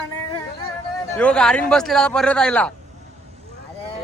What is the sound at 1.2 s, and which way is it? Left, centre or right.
A man's voice, centre.